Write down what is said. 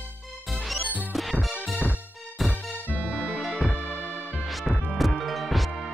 (no speech)